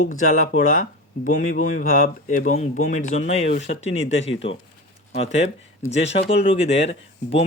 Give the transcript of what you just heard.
জ্বালা পোড়া, বমি বমি ভাব এবং বমির জন্য এই ঔষধটি নির্দেশিত। অতএব যে সকল রোগীদের বমি